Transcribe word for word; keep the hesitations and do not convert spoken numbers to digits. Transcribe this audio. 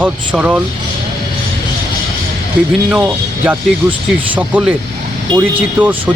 সরল, বিভিন্ন জাতিগোষ্ঠীর সকলের পরিচিত।